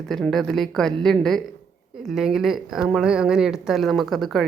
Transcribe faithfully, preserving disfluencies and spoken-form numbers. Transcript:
എടുത്തിട്ടുണ്ട്. അതിൽ കല്ലുണ്ട്, ഇല്ലെങ്കിൽ നമ്മൾ അങ്ങനെ എടുത്താൽ നമുക്കത്.